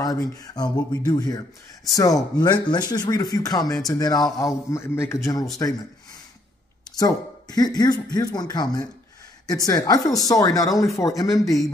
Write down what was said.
What we do here. So let's just read a few comments and then I'll make a general statement. So here's one comment. It said, I feel sorry not only for MMD,